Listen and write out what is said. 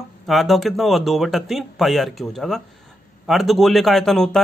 आधा कितना होगा, 2/3 पाई are cube हो जाएगा। अर्ध गोले का आयतन होता है।